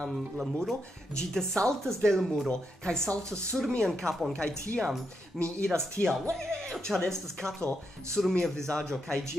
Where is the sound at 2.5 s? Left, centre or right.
Centre.